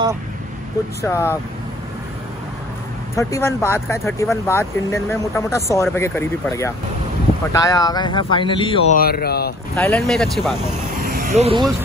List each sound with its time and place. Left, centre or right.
1.0 s speech: centre
3.2 s speech: centre
8.9 s speech: left
9.8 s speech: centre
11.0 s vehicle: right